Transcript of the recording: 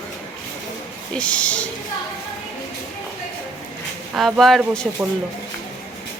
ইস, আবার বসে পড়লো।